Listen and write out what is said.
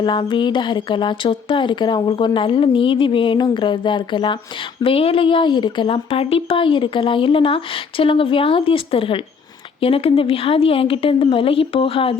வீடாக இருக்கலாம், சொத்தாக இருக்கலாம், உங்களுக்கு ஒரு நல்ல நீதி வேணுங்கிறதா இருக்கலாம், வேலையாக இருக்கலாம், படிப்பாக இருக்கலாம். இல்லைன்னா சிலவங்க வியாதியஸ்தர்கள், எனக்கு இந்த வியாதி என்கிட்ட இருந்து விலகி போகாது.